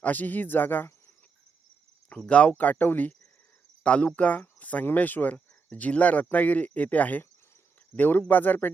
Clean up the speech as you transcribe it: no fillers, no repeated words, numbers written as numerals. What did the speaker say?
अशी ही जागा गाव काटवली, तालुका संगमेश्वर, जिल्हा रत्नागिरी येथे आहे. देवरुख बाजारपेठ.